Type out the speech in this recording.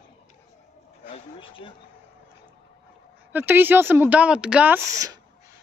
На 38 му дават газ.